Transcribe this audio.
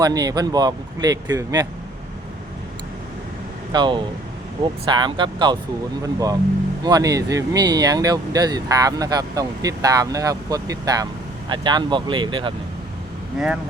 วันนี้เพิ่นบอกเลขถึงเนี่ย963กับ90เพิ่นบอกงวดนี้สิมีหยังเดี๋ยวสิถามนะครับ ต้องติดตามนะครับกดติดตามอาจารย์บอกเลขด้วยครับนี่ แม่น.